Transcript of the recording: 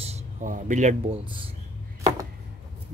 Billiard balls.